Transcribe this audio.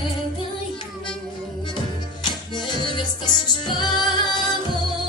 Vuelve hasta sus pagos.